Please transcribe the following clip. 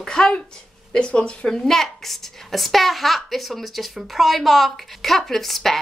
Coat, this one's from Next. A spare hat, this one was just from Primark. Couple of spare